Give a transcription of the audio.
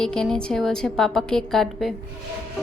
Cake এনেছে, বলছে পাপা cake কাটবে।